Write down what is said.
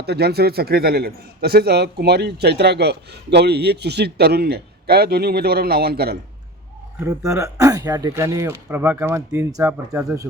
आता जनसेवेत सक्रिय झालेले आहेत. तसेच कुमारी चैत्रा गवळी ही एक सुशिक्षित तरुणी आहे. काय या दोन्ही उमेदवारांना आवाहन कराल? खरं तर या ठिकाणी प्रभाग क्रमांक 3चा प्रचाराचा.